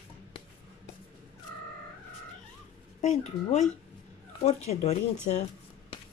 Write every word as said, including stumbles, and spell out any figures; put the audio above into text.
Pentru voi, orice dorință.